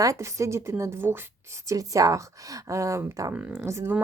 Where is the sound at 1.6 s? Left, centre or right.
Right.